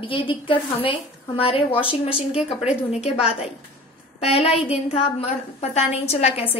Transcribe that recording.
ये दिक्कत हमें हमारे वॉशिंग मशीन के कपड़े धोने के बाद आई। पहला ही दिन था, पता नहीं चला कैसे।